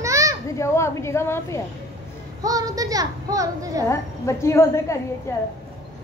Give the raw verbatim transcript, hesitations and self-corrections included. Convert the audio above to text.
ना। उधर जाओ, आपकी जगह वहाँ पे है। और उधर जा, और उधर जा। हाँ, बच्ची उधर करिए चल।